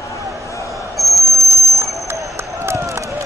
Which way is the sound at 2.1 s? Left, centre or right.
Right.